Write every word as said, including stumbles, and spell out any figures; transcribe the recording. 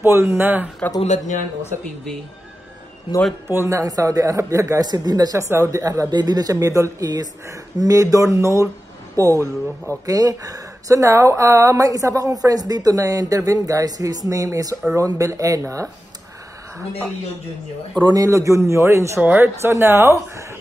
Pole na, katulad niyan oh, sa T V. North Pole na ang Saudi Arabia, guys. Hindi na siya Saudi Arabia, hindi na siya Middle East. Middle North Pole. Okay? So now, uh, may isa pa akong friends dito na interview, guys. His name is Ron Belena. Ronelio Junior Ronelo Junior in short. So now,